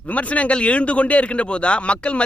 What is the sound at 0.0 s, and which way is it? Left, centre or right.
A man's voice, left.